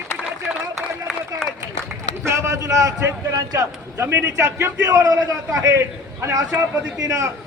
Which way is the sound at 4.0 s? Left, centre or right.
Right.